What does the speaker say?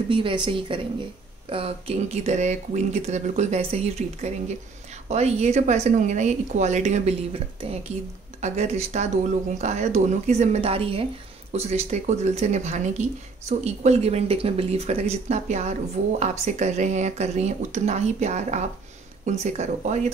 भी वैसे ही करेंगे, किंग की तरह, क्वीन की तरह बिल्कुल वैसे ही ट्रीट करेंगे। और ये जो पर्सन होंगे ना, ये इक्वालिटी में बिलीव रखते हैं कि अगर रिश्ता दो लोगों का है, दोनों की जिम्मेदारी है उस रिश्ते को दिल से निभाने की। So equal give and take में बिलीव करता है कि जितना प्यार वो आपसे कर रहे हैं या कर रही हैं, उतना ही प्यार आप उनसे करो। और ये।